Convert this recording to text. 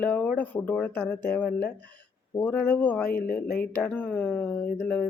ஃபுட்டோடு தர தேவையில்ல. ஓரளவு ஆயிலு லைட்டான இதில்.